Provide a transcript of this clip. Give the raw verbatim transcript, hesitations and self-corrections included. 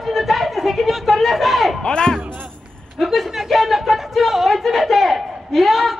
に対して責任を取りなさい。福島県の人たちを追い詰めて家を。